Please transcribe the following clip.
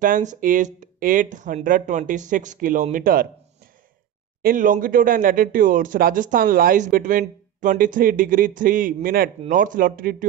is 826 km. In longitude and latitudes, Rajasthan lies between 23 degree 3 minute north latitude.